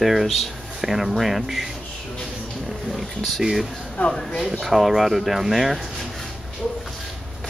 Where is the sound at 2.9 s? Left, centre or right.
Centre.